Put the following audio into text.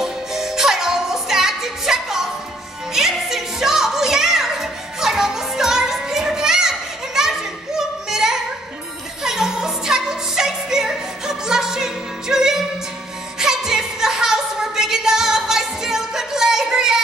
I almost acted Chekhov, Ibsen, Shaw, Moliere. I almost starred as Peter Pan. Imagine, whoop, midair. I almost tackled Shakespeare, a blushing Juliet. And if the house were big enough, I still could play her yet.